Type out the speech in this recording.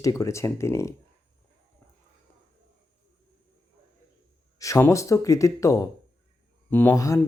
করেছেন তিনি। সমস্ত কৃতিত্ব মহান।